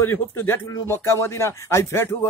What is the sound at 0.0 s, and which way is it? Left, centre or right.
A man's voice, left.